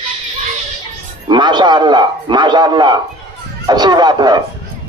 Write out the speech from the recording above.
माशाअल्लाह माशाअल्लाह, अच्छी बात है।